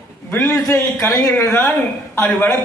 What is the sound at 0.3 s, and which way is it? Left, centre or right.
A man's voice, left.